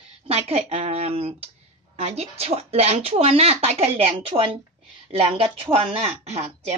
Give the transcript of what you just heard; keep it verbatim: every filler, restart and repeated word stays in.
大概嗯啊一寸兩寸啦，大概兩寸兩個寸啦嚇，這。